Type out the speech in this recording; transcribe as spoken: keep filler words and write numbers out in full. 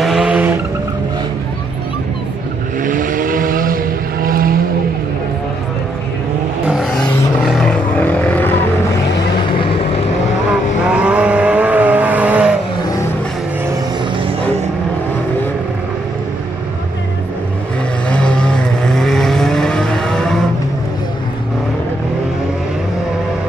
(no speech)